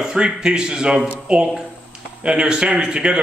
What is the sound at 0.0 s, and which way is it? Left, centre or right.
A man's voice, centre.